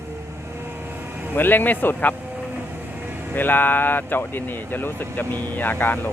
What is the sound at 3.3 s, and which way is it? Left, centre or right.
Speech, left.